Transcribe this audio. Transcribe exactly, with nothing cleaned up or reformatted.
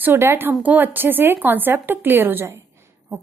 So that हमको अच्छे से कॉन्सेप्ट क्लियर हो जाए।